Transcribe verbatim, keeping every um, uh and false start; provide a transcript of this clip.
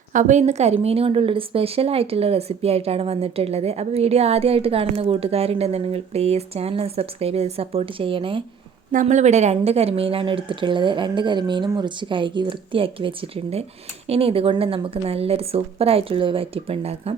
അപ്പോൾ ഇന്ന് കരിമീൻ കൊണ്ടുള്ളൊരു സ്പെഷ്യൽ ആയിട്ടുള്ള റെസിപ്പി ആയിട്ടാണ് വന്നിട്ടുള്ളത്. അപ്പോൾ വീഡിയോ ആദ്യമായിട്ട് കാണുന്ന കൂട്ടുകാരുണ്ടെന്നുണ്ടെങ്കിൽ please channel subscribe ചെയ്ത് സപ്പോർട്ട് ചെയ്യണേ. നമ്മളിവിടെ രണ്ട് കരിമീനാണ് എടുത്തിട്ടുള്ളത്. രണ്ട് കരിമീനും മുറിച്ച് കഴുകി വൃത്തിയാക്കി വെച്ചിട്ടുണ്ട്. ഇനി ഇതുകൊണ്ട് നമുക്ക് നല്ലൊരു സൂപ്പറായിട്ടുള്ളൊരു വറ്റിപ്പ് ഉണ്ടാക്കാം.